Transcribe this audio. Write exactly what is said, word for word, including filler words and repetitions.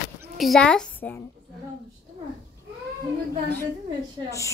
Güzelsin. Güzel olmuş değil mi? Bunu ben dedim ya şey yap.